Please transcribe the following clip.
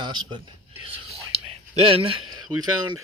But then we found.